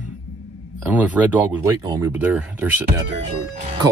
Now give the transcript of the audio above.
I don't know if Red Dog was waiting on me, but they're sitting out there. So.